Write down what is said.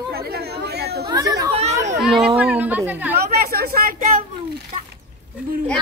No, hombre. No, eso salta bruta.